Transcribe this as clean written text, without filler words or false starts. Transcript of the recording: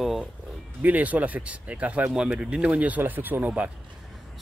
Bii le i ye solar fix, i ka a fo a ye Mohamedu, dindiŋo ɲiŋ ye solar fix noo baake.